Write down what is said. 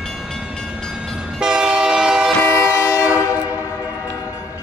(no speech)